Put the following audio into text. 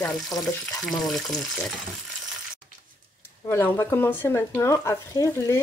على الأخرى باش يتحمروا لكم مزيان. Voilà, on va commencer maintenant à frire les